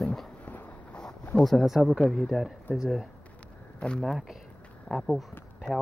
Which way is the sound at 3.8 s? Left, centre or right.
Centre.